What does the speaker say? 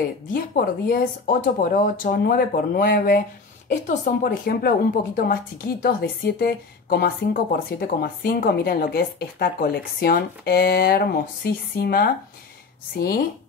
10 por 10, 8 por 8, 9 por 9. Estos son, por ejemplo, un poquito más chiquitos, de 7,5 por 7,5. Miren lo que es esta colección hermosísima, ¿sí?